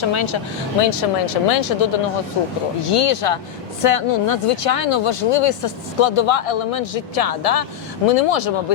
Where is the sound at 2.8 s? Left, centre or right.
Left.